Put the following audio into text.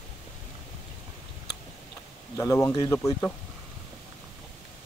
2 kilo po ito.